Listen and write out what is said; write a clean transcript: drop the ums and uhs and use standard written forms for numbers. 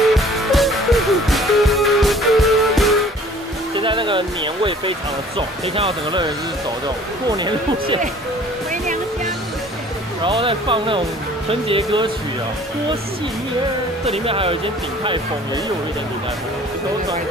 现在那个年味非常的重，可以看到整个乐园就是走这种过年路线，回娘家路线，然后再放那种春节歌曲啊，过新年。这里面还有一间鼎泰丰，也有一间鼎泰丰，都。